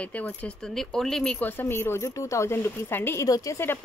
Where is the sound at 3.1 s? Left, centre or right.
Left.